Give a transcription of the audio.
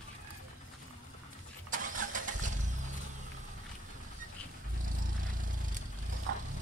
(no speech)